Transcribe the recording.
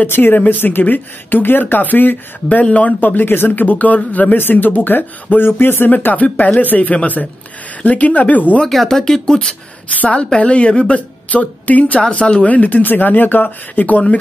अच्छी है रमेश सिंह की भी, क्योंकि यार काफी well known publication की बुक है और रमेश सिंह जो बुक है वो यूपीएससी में काफी पहले से ही फेमस है। लेकिन अभी हुआ क्या था कि कुछ साल पहले ही, अभी बस 3-4 साल हुए हैं, नितिन सिंघानिया का इकोनॉमिक।